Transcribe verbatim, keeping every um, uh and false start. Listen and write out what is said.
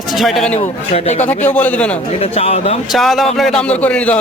ছয় টাকা নিবো, এই কথা কেউ বলে দিবে না। এটা চাওয়া দাম। চা দাম আপনাকে দাম দর করে নিতে হবে।